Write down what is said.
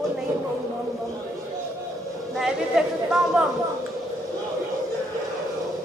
नहीं, बम बम बम, मैं भी फेंक सकता हूँ बम।